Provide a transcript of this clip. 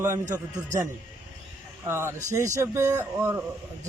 আমি যতদূর জানি। আর সেই হিসেবে ওর।